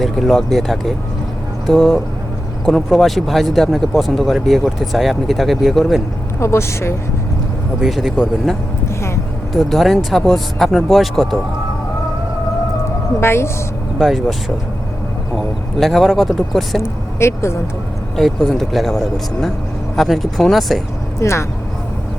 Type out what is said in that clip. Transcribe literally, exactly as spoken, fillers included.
Lock দিয়ে থাকে। তো কোনো প্রবাসী ভাই যদি আপনাকে পছন্দ করে, বিয়ে করতে চায়, আপনি কি তাকে বিয়ে করবেন? অবশ্যই। ও, বিয়ে শাদী করবেন না? হ্যাঁ। তো ধরেন সাপোজ আপনার বয়স কত? বাইশ। বাইশ বছর। ও, লেখাপড়া কতটুকু করছেন? এইট পর্যন্ত। এইট পর্যন্ত লেখাপড়া করছেন না? আপনার কি ফোন আছে? না।